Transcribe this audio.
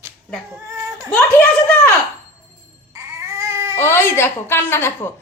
দেখো বটি আছে তো, ওই দেখো কান্না দেখো।